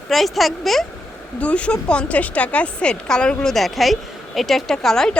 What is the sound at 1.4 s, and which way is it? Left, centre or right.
A woman's voice, centre.